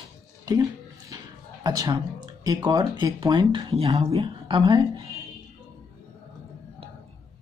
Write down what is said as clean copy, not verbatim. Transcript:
ठीक है। अच्छा, एक और एक पॉइंट यहाँ हो गया। अब है।